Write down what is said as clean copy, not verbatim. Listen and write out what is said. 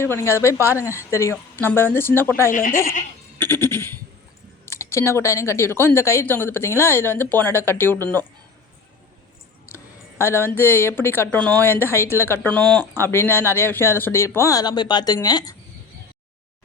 நீங்கள் அதை போய் பாருங்கள், தெரியும். நம்ம வந்து சின்ன கொட்டாயில் வந்து சின்ன கொட்டாயிலையும் கட்டி விட்டுருக்கோம். இந்த கயிறு தொங்குது பார்த்தீங்களா, இதில் வந்து போன இடம் கட்டி விட்டுருந்தோம். அதில் வந்து எப்படி கட்டணும், எந்த ஹைட்டில் கட்டணும் அப்படின்னு நிறையா விஷயம் அதில் சொல்லியிருப்போம். அதெல்லாம் போய் பார்த்துங்க.